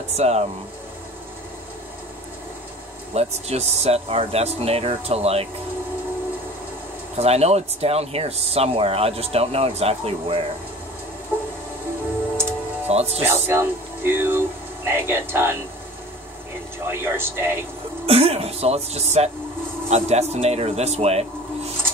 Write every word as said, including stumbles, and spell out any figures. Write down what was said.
Let's, um... Let's just set our Destinator to, like... Because I know it's down here somewhere, I just don't know exactly where. So let's just... Welcome to Megaton. Enjoy your stay. So let's just set a Destinator this way.